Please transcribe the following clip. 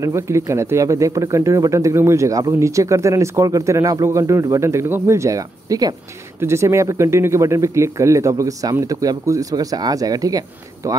पर क्लिक करना है। तो यहाँ पे देख पा रहे कंटिन्यू बटन देखने को मिल जाएगा। आप लोग नीचे करते रहना, स्क्रॉल करते रहना, आप लोगों को कंटिन्यू बटन देखने को मिल जाएगा, ठीक है। तो जैसे मैं यहाँ पे कंटिन्यू के बटन पे क्लिक कर लेता हूँ आप लोग के सामने, तो यहाँ पे कुछ इस प्रकार से आ जाएगा, ठीक है। तो।